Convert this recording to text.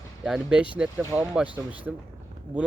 Yani 5 nette falan başlamıştım. Bunu